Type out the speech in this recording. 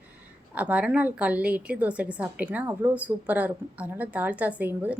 மறுநாள் காலையில் இட்லி தோசைக்கு சாப்பிட்டிங்கன்னா அவ்வளோ சூப்பராக இருக்கும். அதனால் தால்ச்சா செய்யும்போது.